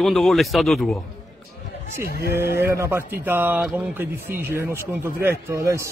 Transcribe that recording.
Secondo gol è stato tuo. Sì, era una partita comunque difficile, uno scontro diretto. Adesso.